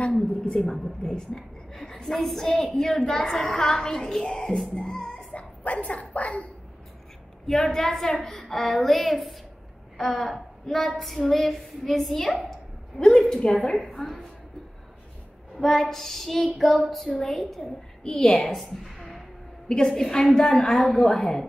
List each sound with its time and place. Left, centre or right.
0.2 s a woman's voice: left
0.8 s music: centre
1.7 s a woman's voice: centre
4.3 s music: centre
5.3 s a woman's voice: left
7.4 s a woman's voice: centre
13.7 s a woman's voice: centre
15.5 s a woman's voice: centre
18.0 s music: centre
18.5 s a sound: centre
19.7 s a woman's voice: centre